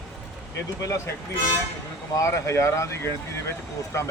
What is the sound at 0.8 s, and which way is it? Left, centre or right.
Speech, left.